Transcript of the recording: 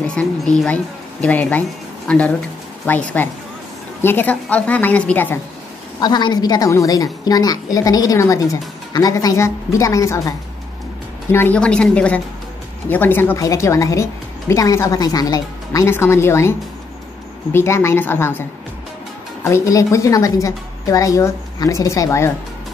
Dy divided by under root y square. यहाँ के छ? अल्फा माइनस बिटा छ। अल्फा माइनस बिटा त हुनु हुँदैन, किनभने यसले त नेगेटिभ नम्बर दिन्छ। हामीलाई त चाहिन्छ बिटा माइनस अल्फा, किनभने यो कन्डिसन दिएको छ। यो कन्डिसनको फाइदा के हो भन्दाखेरि बिटा माइनस अल्फा चाहिन्छ हामीलाई। माइनस कमन लियो भने बिटा माइनस अल्फा आउँछ। अब यसले पोजिटिभ नम्बर दिन्छ, त्यो भएर यो हाम्रो सेटिस्फाई भयो।